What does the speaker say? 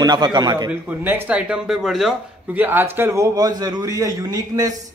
मुनाफा कमा के। बिल्कुल नेक्स्ट आइटम पे बढ़ जाओ, क्योंकि आजकल वो बहुत जरूरी है, यूनिकनेस।